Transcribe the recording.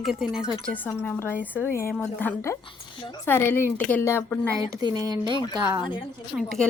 తినేసి వచ్చేసాం మేము రైస్. ఏమొద్దంటే సరేలే ఇంటికి వెళ్ళేప్పుడు నైట్ తినేయండి, ఇంకా ఇంటికి.